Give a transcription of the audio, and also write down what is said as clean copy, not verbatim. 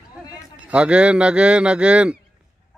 Again, again, again.